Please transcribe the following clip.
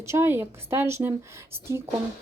Як стержнем, стіком.